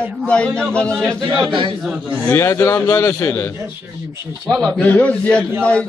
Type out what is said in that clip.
Dayından beraber. Ziyadin amcayla söyle. Yok, Ziyadin dayı.